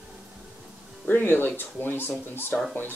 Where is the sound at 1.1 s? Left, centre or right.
Left.